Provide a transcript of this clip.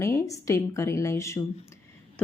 Steam કરી લઈશું.